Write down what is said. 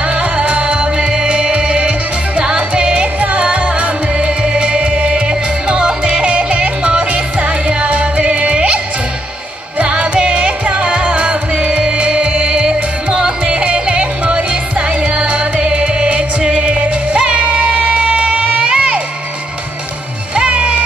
Да.